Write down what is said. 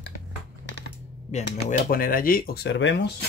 Bien, me voy a poner allí, observemos.